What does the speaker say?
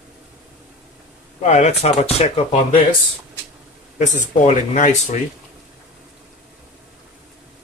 Right, let's have a check up on this. This is boiling nicely.